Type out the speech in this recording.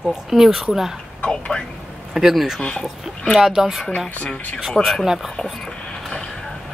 Gekocht? Nieuwe schoenen. Heb je ook nieuwe schoenen gekocht? Ja, dansschoenen. Sportschoenen heb ik gekocht.